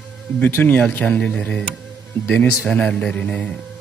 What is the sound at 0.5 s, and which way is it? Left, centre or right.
Speech, left.